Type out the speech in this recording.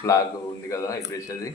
Flag ఉంది కదా ఎగరేసేది.